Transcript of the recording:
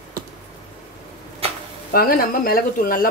வாங்க நம்ம மிளகுத்தூள் நல்லா